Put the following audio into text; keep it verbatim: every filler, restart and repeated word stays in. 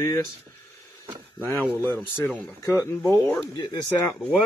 This. Now we'll let them sit on the cutting board. Get this out of the way.